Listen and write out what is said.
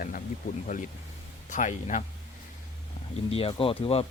นะครับญี่ปุ่นผลิต ไทยนะครับ อินเดียก็ถือว่า